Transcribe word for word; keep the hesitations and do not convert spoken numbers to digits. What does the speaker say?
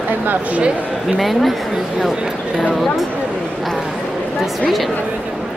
The men who helped build uh, this region.